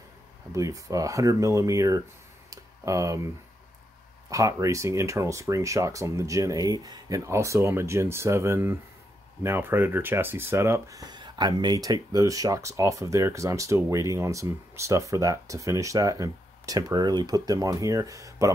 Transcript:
I believe, 100 millimeter Hot Racing internal spring shocks on the Gen 8, and also on my Gen 7 now Predator chassis setup. I may take those shocks off of there because I'm still waiting on some stuff for that to finish that and temporarily put them on here. But